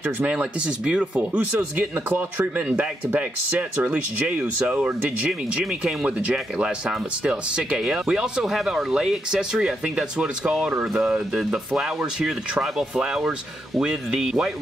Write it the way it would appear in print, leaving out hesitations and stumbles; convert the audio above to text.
Man, like, this is beautiful. Uso's getting the cloth treatment in back-to-back sets, or at least Jey Uso, or did Jimmy? Jimmy came with the jacket last time, but still, sick AF. We also have our lei accessory, I think that's what it's called, or the flowers here, the tribal flowers with the white